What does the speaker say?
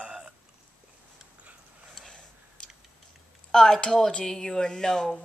I told you you were no.